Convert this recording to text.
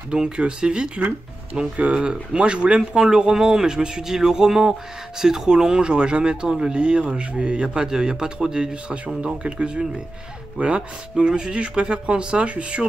Donc c'est vite lu. Donc moi je voulais me prendre le roman, mais je me suis dit le roman c'est trop long, j'aurais jamais le temps de le lire, il n'y a pas trop d'illustrations dedans, quelques-unes, mais voilà. Donc je me suis dit je préfère prendre ça, je suis sûr.